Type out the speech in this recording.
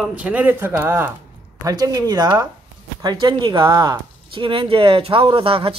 Generator가 발전기입니다. 발전기가 지금 현재 좌우로 다 같이.